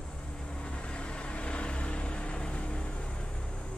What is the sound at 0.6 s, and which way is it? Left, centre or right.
Vehicle, left.